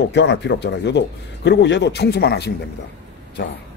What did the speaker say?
교환할 필요 없잖아요. 얘도, 그리고 얘도 청소만 하시면 됩니다. 자.